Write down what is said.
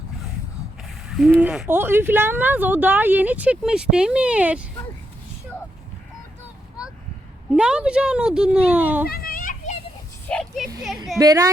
O üflenmez. O daha yeni çıkmış Demir. Bak şu odun bak. Ne yapacaksın odunu? Sana yepyeni bir çiçek getirdim. Beren.